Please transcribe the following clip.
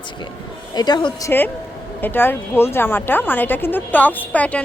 আজকে। এটা হচ্ছে এটার গোল জামাটা, মানে এটা কিন্তু টপস প্যাটার্ন।